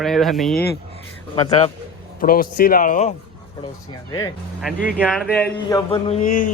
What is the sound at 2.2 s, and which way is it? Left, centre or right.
Speech, left.